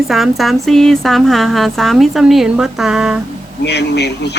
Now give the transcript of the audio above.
334 3553 มีส่ำนี้เห็นบ่ตา แม่นแม่นมี